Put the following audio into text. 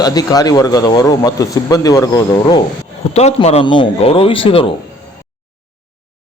ಅಧಿಕಾರಿ ವರ್ಗದವರು ಮತ್ತು ಸಿಬ್ಬಂದಿ ವರ್ಗದವರು ಹುತಾತ್ಮರನ್ನು ಗೌರವಿಸಿದರು.